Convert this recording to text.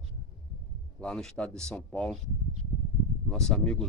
Lá no estado de São Paulo. Nosso amigo.